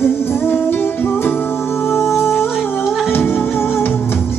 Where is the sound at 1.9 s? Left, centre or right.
Left.